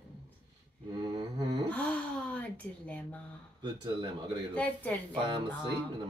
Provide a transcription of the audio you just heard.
Mm-hmm. Ah, oh, dilemma. The dilemma. I've got to go to the pharmacy in a